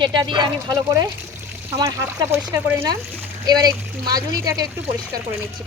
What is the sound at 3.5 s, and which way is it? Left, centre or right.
Speech, right.